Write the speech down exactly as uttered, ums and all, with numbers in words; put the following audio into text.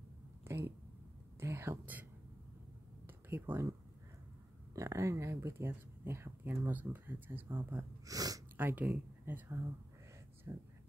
They, they helped the people, and I don't know with the others, but they help the animals and plants as well, but I do as well. So.